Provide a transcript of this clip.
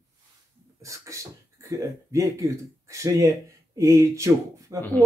Wielkie skrzynie i ciuchów.